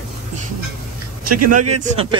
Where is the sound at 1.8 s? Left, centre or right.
Centre.